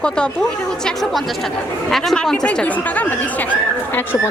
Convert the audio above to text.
কত আপু? এটা হচ্ছে 150 টাকা। 150 টাকা। 200 টাকা, আমরা দিচ্ছি 150।